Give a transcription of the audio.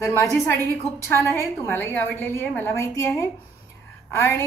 तर माझी साडी ही खूप छान आहे, तुम्हालाही आवडलेली आहे, मला माहिती आहे. आणि